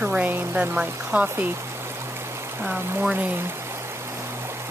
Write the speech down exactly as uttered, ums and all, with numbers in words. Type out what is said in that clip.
Terrain than my coffee uh, morning.